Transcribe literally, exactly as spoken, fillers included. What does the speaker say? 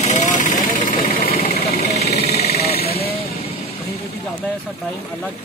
और मैंने जिस तरीके से यूज़ करते हैं कि आ, मैंने कहीं पे भी ज़्यादा ऐसा टाइम अलग।